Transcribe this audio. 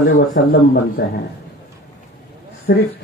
वसल्लम बनते हैं। सिर्फ।